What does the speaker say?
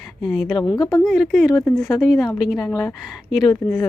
இதில் உங்கள் பங்கு இருக்குது 25% அப்படிங்கிறாங்களா? 25.